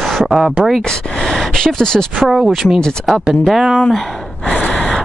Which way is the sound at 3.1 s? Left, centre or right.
Centre.